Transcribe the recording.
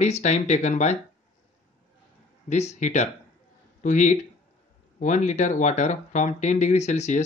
Is time taken by this heater to heat 1 liter water from 10 degree Celsius?